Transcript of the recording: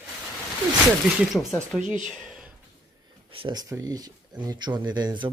І все, більш нічого, все стоїть. Все стоїть, нічого ніде не забув.